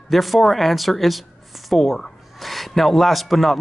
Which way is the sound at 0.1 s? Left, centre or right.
Centre.